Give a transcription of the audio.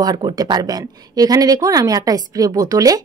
করতে পারবেন। এখানে দেখুন আমি একটা স্প্রে বোতলে